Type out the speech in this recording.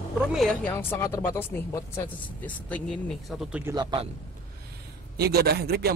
Room ya yang sangat terbatas nih buat saya setinggi ini nih, 178. Ini juga ada handgrip yang